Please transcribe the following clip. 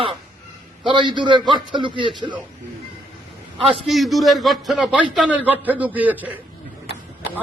তারা ইঁদুরের গর্তে লুকিয়েছিল। আজকে ইঁদুরের গর্তে না, বাইতানের গর্তে লুকিয়েছে।